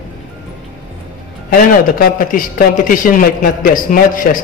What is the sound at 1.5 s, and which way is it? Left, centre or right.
A man's voice, left.